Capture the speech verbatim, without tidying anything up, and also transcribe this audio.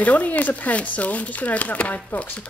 You don't want to use a pencil. I'm just gonna open up my box of